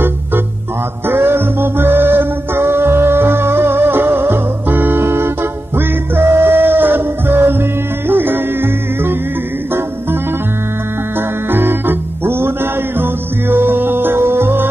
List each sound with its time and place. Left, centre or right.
1.0 s music: right
11.5 s music: right